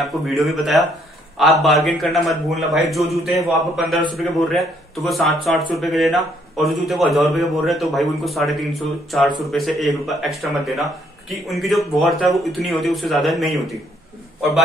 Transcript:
आपको वीडियो भी बताया। आप बार्गेन करना मत भूलना भाई। जो जूते हैं वो आपको 1500 रुपए के बोल रहे हैं तो वो 700-800 रुपए के लेना, और जो जूते वो 1000 रुपए के बोल रहे हैं तो भाई उनको 350-400 रुपए से 1 रुपया एक्स्ट्रा मत देना, क्योंकि उनकी जो वर्थ है वो इतनी होती है, उससे ज्यादा नहीं होती। और।